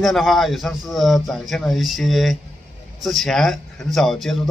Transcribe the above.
今天的话也算是展现了一些之前很少接触到。